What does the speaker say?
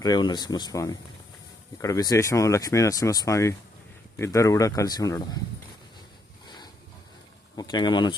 రేవు నరసింహస్వామి. ఇక్కడ విశేషం లక్ష్మీ నరసింహస్వామి ఇద్దరు కూడా కలిసి ఉండడం. ముఖ్యంగా మనం.